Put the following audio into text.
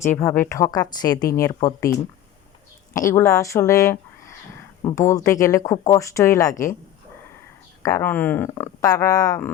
যেভাবে ঠকাচ্ছে দিনের পর দিন, এগুলো আসলে বলতে গেলে খুব কষ্টই লাগে। কারণ তারা